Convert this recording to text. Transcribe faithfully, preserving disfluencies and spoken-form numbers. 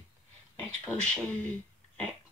Max Potion, Max.